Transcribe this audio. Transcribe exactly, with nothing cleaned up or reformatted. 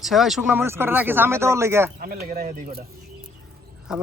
ওই শুকনা মরিচ করে রাখিস, আমি দেওয়ার লেগে। আমের লেগে রাখে দিই কটা।